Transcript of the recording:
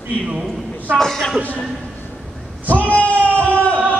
例如杀僵尸。错了。